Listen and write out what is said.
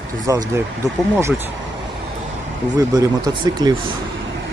Завжди допоможуть у виборі мотоциклів.